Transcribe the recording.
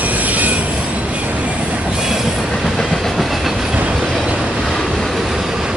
(no speech)